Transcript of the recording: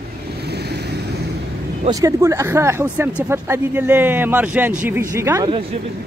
واش كتقول اخ حسام انت في هاد القضية ديال مرجان جيفي جيغان؟ مرجان جيفي.